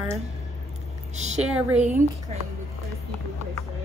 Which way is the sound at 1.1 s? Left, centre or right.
Right.